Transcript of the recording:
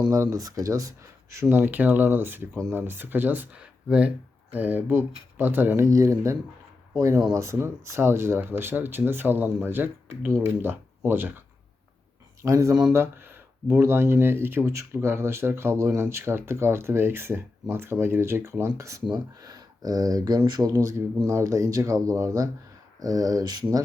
Silikonlarını da sıkacağız. Şunların kenarlarına da silikonlarını sıkacağız. Ve bu bataryanın yerinden oynamamasını sağlayacağız arkadaşlar. İçinde sallanmayacak bir durumda olacak. Aynı zamanda buradan yine 2,5'luk arkadaşlar kabloyla çıkarttık. Artı ve eksi matkaba girecek olan kısmı. Görmüş olduğunuz gibi bunlar da ince kablolarda şunlar.